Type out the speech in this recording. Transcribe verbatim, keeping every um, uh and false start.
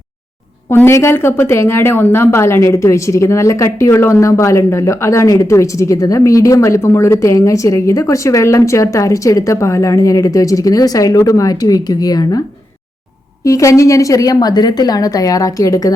ഒന്നേകാൽ കപ്പ് തേങ്ങയുടെ ഒന്നാം പാലാണ് എടുത്തു വെച്ചിരിക്കുന്നത്. നല്ല കട്ടിയുള്ള ഒന്നാം പാലുണ്ടല്ലോ, അതാണ് എടുത്തു വെച്ചിരിക്കുന്നത്. മീഡിയം വലുപ്പമുള്ളൊരു തേങ്ങ ചിരകിയത് കുറച്ച് വെള്ളം ചേർത്ത് അരച്ചെടുത്ത പാലാണ് ഞാൻ എടുത്തു വെച്ചിരിക്കുന്നത്. സൈഡിലോട്ട് മാറ്റി വയ്ക്കുകയാണ്. ഈ കഞ്ഞി ഞാൻ ചെറിയ മധുരത്തിലാണ് തയ്യാറാക്കിയെടുക്കുന്നത്.